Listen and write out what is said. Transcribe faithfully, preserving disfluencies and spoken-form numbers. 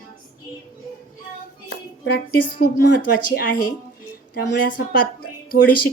Practice खूप महत्त्वाची आहे, त्यामुळे असा पात थोडीशी.